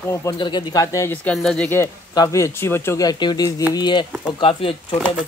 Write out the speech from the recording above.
Open करके दिखाते हैं, जिसके अंदर देखिए काफ़ी अच्छी बच्चों की एक्टिविटीज़ दी हुई है और काफ़ी छोटे।